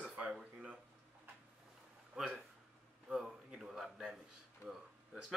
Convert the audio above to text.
A firework, you know. What is it? Well, it can do a lot of damage. Well, the smell.